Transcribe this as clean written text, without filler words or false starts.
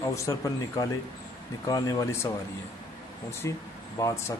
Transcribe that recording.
अवसर पर निकालने वाली सवारी है। कौन सी? बादशाह।